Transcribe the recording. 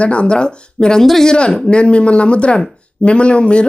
అందరూ మీరందరూ హీరోలు, నేను మిమ్మల్ని నమ్ముతున్నాను. మిమ్మల్ని మీరు.